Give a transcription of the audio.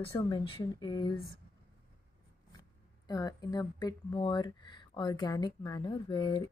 Also mention is in a bit more organic manner, where